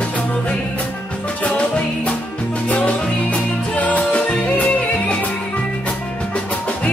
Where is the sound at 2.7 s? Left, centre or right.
Left.